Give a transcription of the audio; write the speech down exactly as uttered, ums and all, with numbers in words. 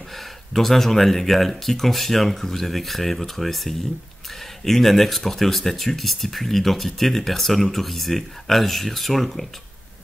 dans un journal légal qui confirme que vous avez créé votre S C I, et une annexe portée au statut qui stipule l'identité des personnes autorisées à agir sur le compte.